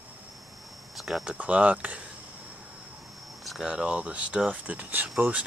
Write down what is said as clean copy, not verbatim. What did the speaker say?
It's got the clock. It's got all the stuff that it's supposed